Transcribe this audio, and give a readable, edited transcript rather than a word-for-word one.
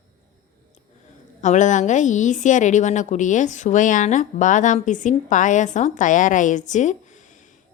அவ்வளோதாங்க, ஈஸியாக ரெடி பண்ணக்கூடிய சுவையான பாதாம் பிசின் பாயாசம் தயாராகிருச்சு.